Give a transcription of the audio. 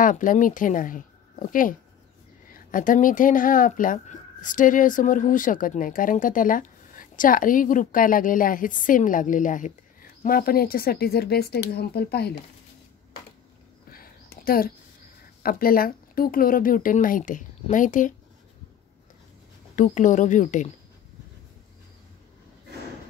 आपला मिथेन आहे. ओके, आता मिथेन हा आपला स्टेरिओआयसोमर होऊ शकत नाही, कारण का त्याला चारही ग्रुप काय लागलेले आहेत? सेम लागलेले आहेत. मग आपण याच्यासाठी जर बेस्ट एक्झाम्पल पाहिलं तर आपल्याला 2 क्लोरोब्युटेन माहिती आहे, माहिती आहे 2 क्लोरोब्युटेन.